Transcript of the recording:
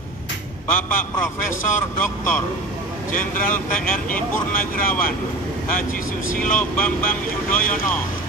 Bapak Profesor Dr. Jenderal TNI Purnawirawan Haji Susilo Bambang Yudhoyono.